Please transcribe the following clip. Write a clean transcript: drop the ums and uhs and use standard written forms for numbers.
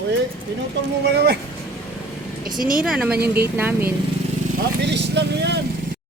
Eh, pinutol mo ba naman? Eh, sinira naman yung gate namin. Mabilis lang yan.